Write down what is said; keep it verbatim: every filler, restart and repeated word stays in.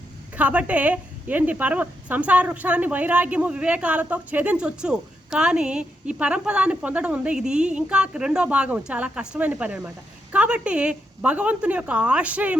కాబట్టి ఏంటి, పరమ సంసార వృక్షాన్ని వైరాగ్యము వివేకాలతో ఛేదించవచ్చు, కానీ ఈ పరంపదాన్ని పొందడం ఉంది, ఇది ఇంకా రెండో భాగం చాలా కష్టమైన పని అనమాట. కాబట్టి భగవంతుని యొక్క ఆశ్రయం.